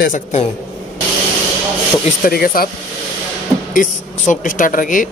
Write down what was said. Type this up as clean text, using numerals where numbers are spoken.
दे सकते हैं। तो इस तरीके से आप इस सॉफ्ट स्टार्टर की।